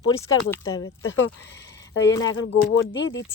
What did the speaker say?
পরিষ্কার করতে হবে। তো ওই জন্য এখন গোবর দিয়ে দিচ্ছি।